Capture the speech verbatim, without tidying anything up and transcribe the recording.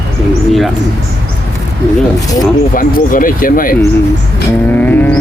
นี่ละนี่เด้อ โอ้ปูฝันปูก็ได้เขียนไว้ อืม อืม